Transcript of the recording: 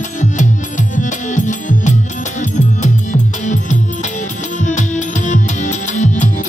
(no speech)